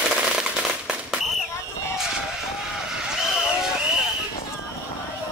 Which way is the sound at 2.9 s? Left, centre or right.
Centre.